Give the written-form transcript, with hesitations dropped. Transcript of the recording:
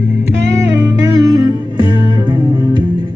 (no speech)